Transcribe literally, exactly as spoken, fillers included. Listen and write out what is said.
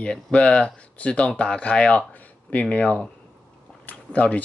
不是自动打开哦，并没有到底。